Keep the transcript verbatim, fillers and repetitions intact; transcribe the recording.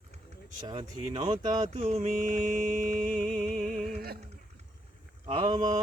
স্বাধীনতা তুমি আমার।